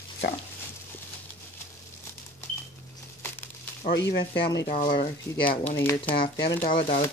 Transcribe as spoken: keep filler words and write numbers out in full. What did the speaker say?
So, or even Family Dollar if you got one in your town. Family Dollar, Dollar.